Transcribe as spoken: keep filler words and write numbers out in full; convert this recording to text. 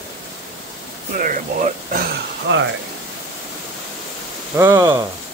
There, boy. All right. Oh.